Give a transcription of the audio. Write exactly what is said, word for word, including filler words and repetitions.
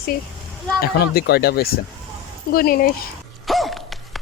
এখন অবধি কয়টা পেয়েছেন? গুনি নেই।